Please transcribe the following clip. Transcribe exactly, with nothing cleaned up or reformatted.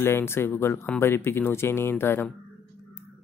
Line സേവുകൾ അമ്പരപ്പിക്കുന്നു Chennaiyin താരം.